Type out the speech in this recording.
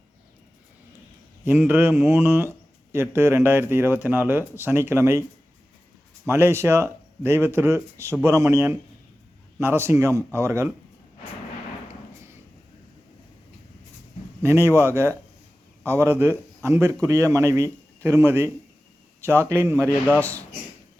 இன்று 3/8/2024 சனிக்கிழமை மலேசியா தெய்வத்திரு சுப்பிரமணியன் நரசிங்கம் அவர்கள் நினைவாக அவரது அன்பிற்குரிய மனைவி திருமதி ஜாக்லின் மரியதாஸ்.